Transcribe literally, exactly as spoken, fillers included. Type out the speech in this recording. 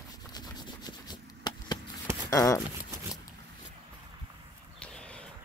Um.